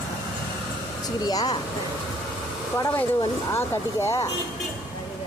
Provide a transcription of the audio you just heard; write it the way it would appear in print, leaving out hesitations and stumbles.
வச்சுக்கிறியா? புடவை எதுவும் வேணுமா கட்டிக்க?